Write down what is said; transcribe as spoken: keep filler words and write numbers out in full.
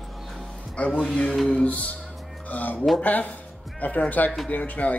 I will use uh, Warpath. After an attack, the damage now.